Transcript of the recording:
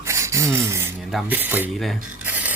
เนี่ยดำปิ๊ดปีเลย